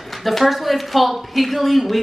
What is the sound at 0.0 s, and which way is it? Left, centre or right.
A woman's voice, centre.